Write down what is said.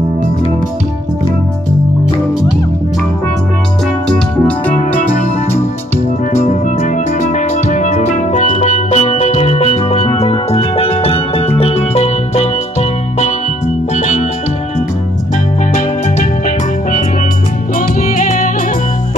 Oh yeah.